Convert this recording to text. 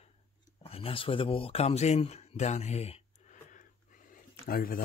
And that's where the water comes in, down here, over